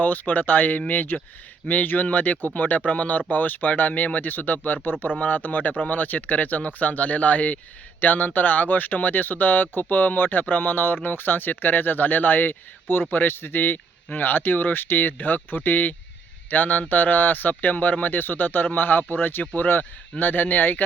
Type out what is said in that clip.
पाऊस पडत आहे. मे जूनमध्ये खूप मोठ्या प्रमाणावर पाऊस पडला. मेमध्ये सुद्धा भरपूर प्रमाणात मोठ्या प्रमाणात शेतकऱ्याचं नुकसान झालेलं आहे. त्यानंतर ऑगस्टमध्ये सुद्धा खूप मोठ्या प्रमाणावर नुकसान शेतकऱ्याचं झालेलं आहे. पूर परिस्थिती, अतिवृष्टी, ढगफुटी. त्यानंतर सप्टेंबरमध्ये सुद्धा तर महापुराची पुरं नद्यांनी ऐका.